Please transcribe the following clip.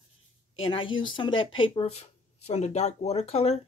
And I used some of that paper from the dark watercolor.